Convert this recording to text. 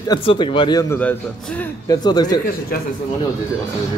5 соток в аренду, да, это. 5 соток. Конечно, частный самолет здесь просто.